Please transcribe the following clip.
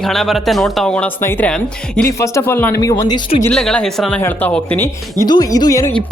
ಹಣ ಬರುತ್ತೆ ನೋಡ್ತಾ ಹೋಗೋಣ ಸ್ನೇಹಿತರೆ. ಇಲ್ಲಿ first of all ನಾನು ನಿಮಗೆ ಒಂದಿಷ್ಟು ಜಿಲ್ಲೆಗಳ ಹೆಸರನ್ನ ಹೇಳ್ತಾ ಹೋಗ್ತೀನಿ. ಇದು ಏನು.